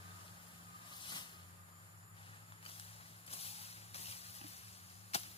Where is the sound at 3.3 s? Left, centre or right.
Left.